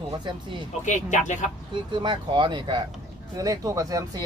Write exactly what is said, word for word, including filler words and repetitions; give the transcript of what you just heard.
ถูกกับเซียมซี โอเค จัดเลยครับ คือคือมาขอนี่ก็คือเลขธูปกับเซียมซี